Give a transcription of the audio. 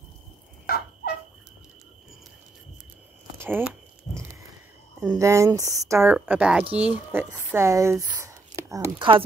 Okay, and then start a baggie that says